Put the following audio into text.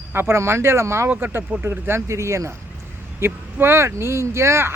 அப்புறம் மண்டையில் மாவுக்கட்டை போட்டுக்கிட்டு தான் தெரியணும். இப்போ நீங்கள்